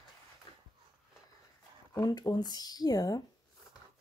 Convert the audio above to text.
Und uns hier